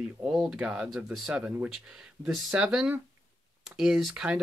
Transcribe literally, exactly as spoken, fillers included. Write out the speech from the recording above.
The old gods of the seven, which the seven is kind